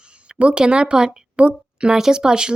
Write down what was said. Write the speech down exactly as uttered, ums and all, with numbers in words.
Bu kenar par bu merkez parçalı.